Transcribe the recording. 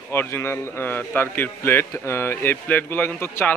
Original টার্কির plate. এই প্লেটগুলো কিন্তু 4।